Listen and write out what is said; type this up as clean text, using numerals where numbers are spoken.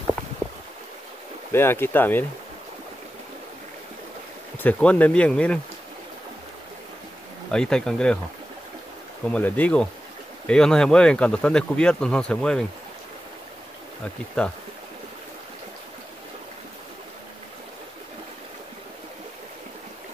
Vean, aquí está, miren. Se esconden bien, miren. Ahí está el cangrejo. Como les digo, ellos no se mueven, cuando están descubiertos no se mueven. Aquí está.